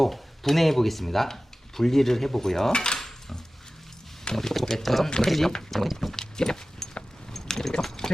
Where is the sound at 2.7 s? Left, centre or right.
Left.